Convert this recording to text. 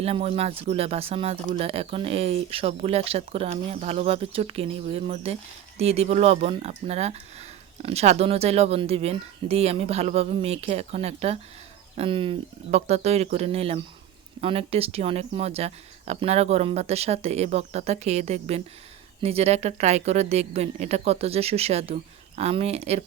দিলাম ওই মাছগুলা, বাসা মাছগুলা। এখন এই সবগুলো একসাথে করে আমি ভালোভাবে চটকে নিব। এর মধ্যে দিয়ে দিব লবণ, আপনারা স্বাদ অনুযায়ী লবণ দিবেন। দিয়ে আমি ভালোভাবে মেখে এখন একটা বক্তা তৈরি করে নিলাম। অনেক টেস্টি, অনেক মজা। আপনারা গরম ভাতের সাথে এই বক্তাটা খেয়ে দেখবেন, নিজেরা একটা ট্রাই করে দেখবেন এটা কত যে সুস্বাদু। আমি এর।